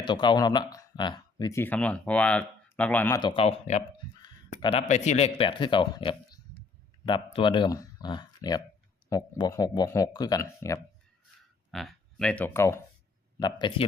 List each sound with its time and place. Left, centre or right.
0.0 s speech: centre
3.2 s speech: left
11.7 s speech: centre